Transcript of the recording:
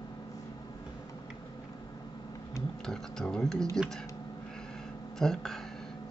Вот так это выглядит. Так.